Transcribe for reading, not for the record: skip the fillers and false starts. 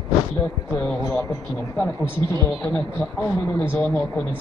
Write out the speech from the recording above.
Les pilotes, on vous le rappelle, qui n'ont pas la possibilité de reconnaître en vélo les zones, reconnaissent.